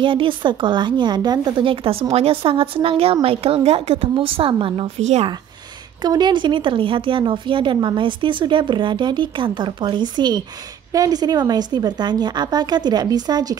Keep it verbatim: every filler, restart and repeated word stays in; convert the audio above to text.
Di sekolahnya, dan tentunya kita semuanya sangat senang ya Michael nggak ketemu sama Novia. Kemudian di sini terlihat ya Novia dan Mama Esti sudah berada di kantor polisi. Dan di sini Mama Esti bertanya apakah tidak bisa jika